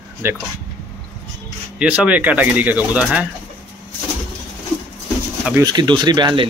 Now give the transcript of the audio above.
देखो ये सब एक कैटेगरी के कबूतर हैं। अभी उसकी दूसरी बहन ले।